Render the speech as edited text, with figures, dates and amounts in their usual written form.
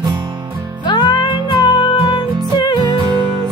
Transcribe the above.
For no one to.